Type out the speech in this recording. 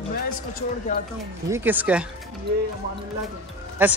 मैं इसको छोड़ के आता हूँ। ये किसका है? ये अमानुल्लाह का। ऐसे।